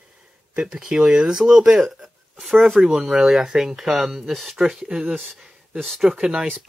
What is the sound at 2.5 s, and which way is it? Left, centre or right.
Speech, centre.